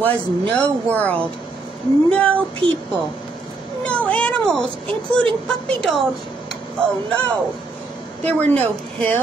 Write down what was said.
Was no world, no people, no animals, including puppy dogs. Oh no! There were no hills.